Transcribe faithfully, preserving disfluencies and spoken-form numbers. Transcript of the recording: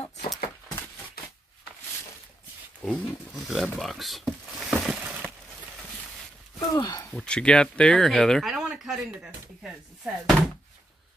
Ooh, look at that box. Ooh. What you got there, Heather? Okay, I don't want to cut into this because it says.